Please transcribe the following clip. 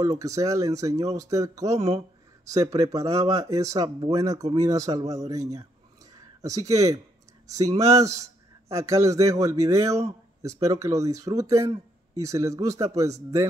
Lo que sea, le enseñó a usted cómo se preparaba esa buena comida salvadoreña. Así que, sin más, acá les dejo el video. Espero que lo disfruten y si les gusta, pues den.